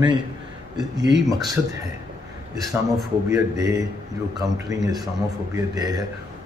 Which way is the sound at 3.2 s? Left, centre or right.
Centre.